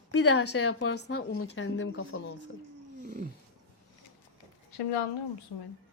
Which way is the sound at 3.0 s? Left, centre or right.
Centre.